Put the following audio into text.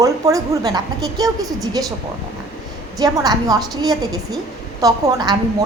Gold পরে ঘুরবেন, আপনাকে কেউ কিছু জিজ্ঞেসও করবে না। যেমন আমি অস্ট্রেলিয়াতে গেছি, তখন আমি।